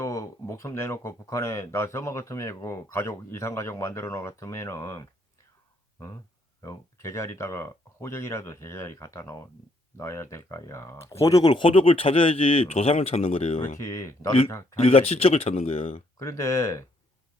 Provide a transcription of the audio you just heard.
목숨 내놓고 북한에 나 써먹었으면 그 가족 이산 가족 만들어 놓았으면은 어? 제자리다가 호적이라도 제자리 갖다 놔야 될 거 아니야. 호적을 찾아야지 조상을 찾는 거래요. 그렇지. 나도 일가 친척을 찾는 거예요. 그런데.